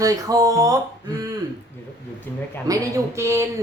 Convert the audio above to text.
ยคบ อยู่กินด้วยกัน ไม่ได้อยู่กิน